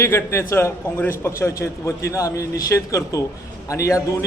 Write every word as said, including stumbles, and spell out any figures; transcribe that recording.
घटनेचा काँग्रेस पक्षाच्या वतीनं आम्ही निषेध करतो आणि या दोन्ही.